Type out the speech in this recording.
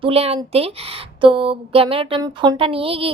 তুলে আনতে। তো ক্যামেরাটা আমি ফোনটা নিয়েই গিয়ে।